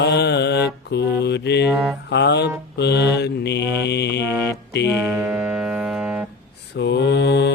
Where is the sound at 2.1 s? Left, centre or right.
Left.